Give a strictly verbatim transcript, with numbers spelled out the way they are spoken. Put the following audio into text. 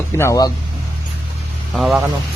Tinawag. Hawakan mo.